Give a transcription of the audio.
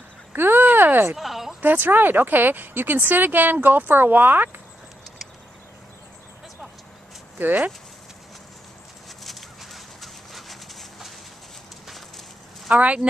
Good. Slow. That's right. Okay. You can sit again, go for a walk. Let's walk. Good. All right.